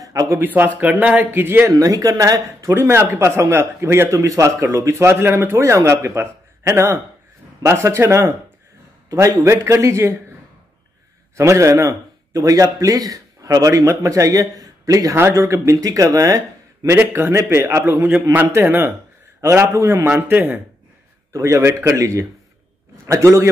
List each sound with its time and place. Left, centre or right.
0.0 s a sound: right
0.4 s a man's voice: right
1.7 s speech: right
2.7 s a man's voice: right
3.2 s speech: right
5.6 s speech: right
9.4 s speech: right
11.3 s a man's voice: right
14.6 s a sound: right
15.3 s a man's voice: right
15.8 s speech: right
16.9 s a man's voice: right
21.3 s a man's voice: right
21.9 s a man's voice: right